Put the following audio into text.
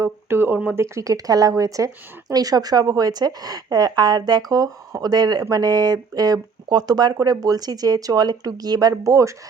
একটু ওর মধ্যে ক্রিকেট খেলা হয়েছে, এইসব সব হয়েছে। আর দেখো ওদের মানে কতবার করে বলছি যে চল একটু গিয়ে এবার বস।